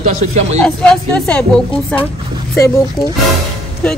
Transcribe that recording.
Toi, ce que tu as mangé. Est-ce que c'est beaucoup ça? C'est beaucoup.